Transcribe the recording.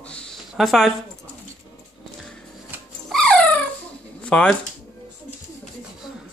High five. Five.